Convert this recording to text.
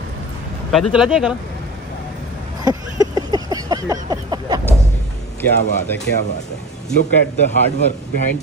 पैदल चला जाएगा ना? क्या बात है, क्या बात है। Look at the hard work behind.